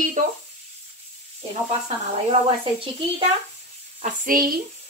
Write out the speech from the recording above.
Que no pasa nada. Yo la voy a hacer chiquita, así.